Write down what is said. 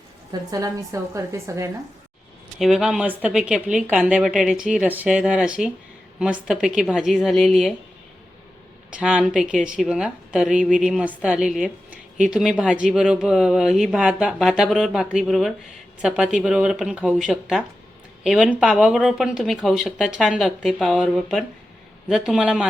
तर चला, मी सर्व करते सगळ्यांना. हे बघा, मस्तपैकी आपली कांद्या बटाट्याची रस्सेदार अशी मस्तपैकी भाजी झालेली आहे. छानपैकी अशी बघा, तर्री बिरी मस्त आलेली आहे. ही तुम्ही भाजीबरोबर, ही भाताबरोबर, भाकरीबरोबर, चपातीबरोबर पण खाऊ शकता. एवन पावाबरोबर पण तुम्ही खाऊ शकता. छान लागते पावाबरोबर पण. जर तुम्हाला.